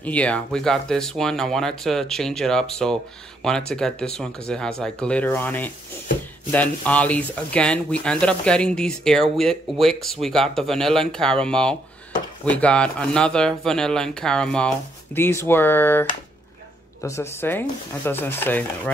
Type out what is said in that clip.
Yeah, we got this one. I wanted to change it up, so wanted to get this one because it has like glitter on it. Then Ollie's again. We ended up getting these Airwicks. We got the vanilla and caramel. We got another vanilla and caramel. These were, does it say? It doesn't say, right?